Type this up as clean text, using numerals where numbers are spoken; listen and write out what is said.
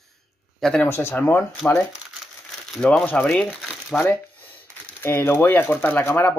Ya tenemos el salmón, ¿vale? Lo vamos a abrir, ¿vale? Lo voy a cortar la cámara.